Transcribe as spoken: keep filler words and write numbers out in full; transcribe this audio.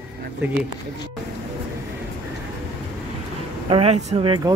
Sige. Alright, so we're going.